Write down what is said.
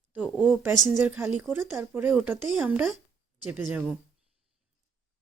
তো ও প্যাসেঞ্জার খালি করে তারপরে ওটাতেই আমরা চেপে যাব।